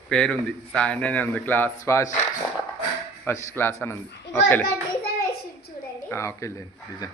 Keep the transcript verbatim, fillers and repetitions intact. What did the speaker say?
పేరుంది, సాయనే ఉంది. Class first, first class అని ఉంది. ఓకేలే. ఇగో ఇక్కడ డిజైన్ వేసి చూడండి. ఓకేలే, డిజైన్.